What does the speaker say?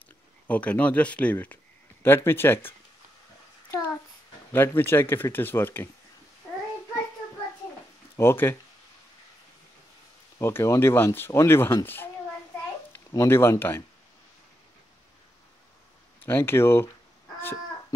Okay, no, just leave it. Let me check. Start. Let me check if it is working. I push the button. Okay. Okay, only once. Only once. Only one time? Only one time. Thank you.